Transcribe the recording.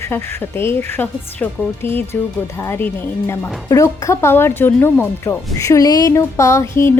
শাশ্বতে সহস্রকোটি যুগধারিণে নমঃ। রক্ষা পাওয়ার জন্য মন্ত্র। শুলেন পাহি।